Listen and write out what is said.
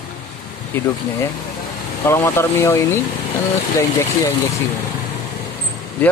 Hidupnya ya. Kalau motor Mio ini kan sudah injeksi ya, injeksi. Dia.